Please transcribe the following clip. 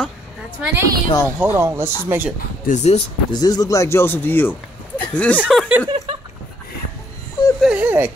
That's my name. No, hold on. Let's just make sure. Does this look like Joseph to you? Is this? What the heck?